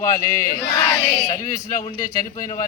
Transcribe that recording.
ఇవ్వాలి. సర్వీసులో ఉండి చనిపోయిన వారి.